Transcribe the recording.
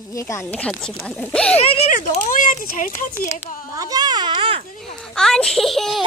이해가 안 가지만은. 쓰레기를 넣어야지 잘 타지 얘가. 맞아. 아니.